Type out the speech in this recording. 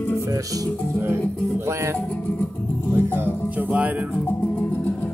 The fish, Right. the plant, Like Joe Biden.